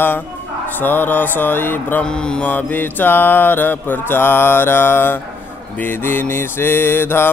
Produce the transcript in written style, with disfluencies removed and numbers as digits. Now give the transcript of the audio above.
सरसई ब्रह्म विचार प्रचारा। विधि निषेध।